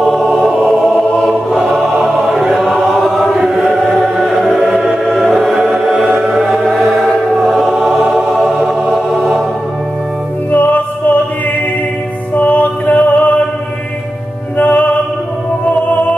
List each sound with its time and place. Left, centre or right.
0.0 s choir: centre
3.3 s music: centre
4.6 s music: centre
4.9 s choir: centre
5.6 s music: centre
7.4 s choir: centre
8.1 s music: centre
10.5 s music: left
12.4 s music: left
14.6 s music: left